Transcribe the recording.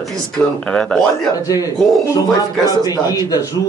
Piscando. É verdade. Olha Quer dizer, como não vai ficar essa cidade. Avenidas,